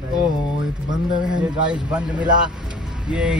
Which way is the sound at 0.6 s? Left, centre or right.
Centre.